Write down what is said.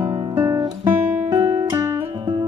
(no speech)